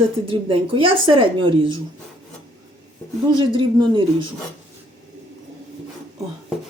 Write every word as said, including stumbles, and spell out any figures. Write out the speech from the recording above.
Дрібненько. Я середньо ріжу. Дуже дрібно не ріжу. О.